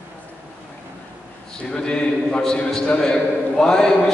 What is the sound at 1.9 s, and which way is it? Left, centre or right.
A man's voice, centre.